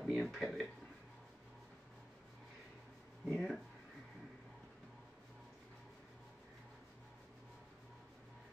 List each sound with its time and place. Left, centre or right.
0.0 s speech: centre
3.3 s speech: centre